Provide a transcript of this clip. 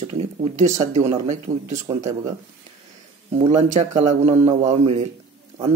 त्यातून एक उद्देश साध्य होणार नाही. तो उद्देश कोणता आहे बघा, मुलांच्या कलागुणांना वाव मिळेल.